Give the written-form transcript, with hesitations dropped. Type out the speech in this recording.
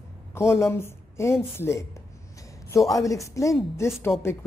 columns and slab. So I will explain this topic.